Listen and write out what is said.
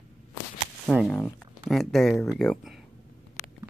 Hang on. There we go.